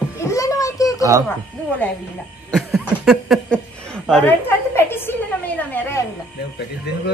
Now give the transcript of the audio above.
ඉල්ලනවා එක එක ඒවා. දුවලා ඇවිල්ලා. හරි. බලන්න පැටිස් ඉල්ලන මේ ළමයා රෑ ඇවිල්ලා. දැන් පැටිස් දෙන්න.